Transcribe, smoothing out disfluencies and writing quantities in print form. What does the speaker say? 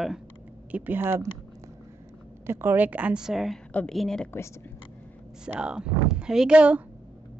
If you have the correct answer of any of the question. So here you go.